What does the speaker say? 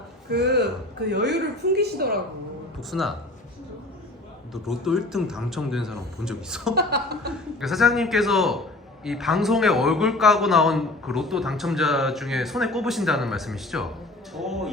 그 여유를 풍기시더라고. 복순아, 너 로또 1등 당첨된 사람 본 적 있어? 사장님께서 이 방송에 얼굴 까고 나온 그 로또 당첨자 중에 손에 꼽으신다는 말씀이시죠? 저.